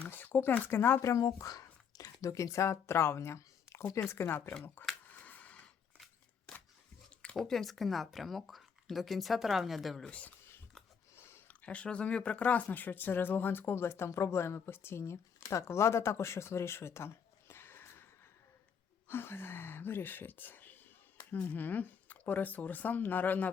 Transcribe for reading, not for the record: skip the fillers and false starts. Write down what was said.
Ось Куп'янський напрямок до кінця травня. Куп'янський напрямок. Куп'янський напрямок. До кінця травня дивлюсь. Я ж розумію прекрасно, що через Луганську область там проблеми постійні. Так, влада також щось вирішує там. Вирішують. Угу. По ресурсам. На